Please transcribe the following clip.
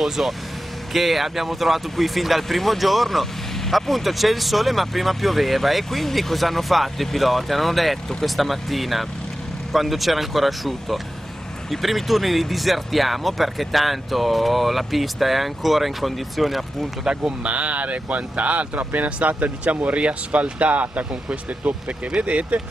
Che abbiamo trovato qui fin dal primo giorno. Appunto c'è il sole, ma prima pioveva, e quindi cosa hanno fatto i piloti? Hanno detto questa mattina, quando c'era ancora asciutto: i primi turni li disertiamo perché tanto la pista è ancora in condizioni appunto da gommare e quant'altro, appena stata diciamo riasfaltata con queste toppe che vedete.